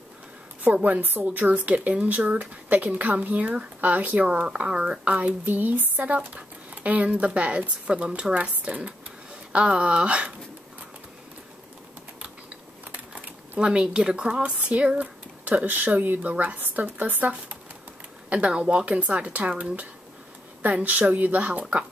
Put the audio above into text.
For when soldiers get injured, they can come here. Here are our IVs set up and the beds for them to rest in. Let me get across here to show you the rest of the stuff. And then I'll walk inside the tower and then show you the helicopter.